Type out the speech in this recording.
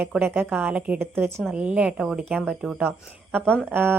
കൂടെയൊക്കെ കാലൊക്കെ എടുത്ത് വെച്ച് നല്ലതായിട്ട് ഓടിക്കാൻ പറ്റും കേട്ടോ. അപ്പം.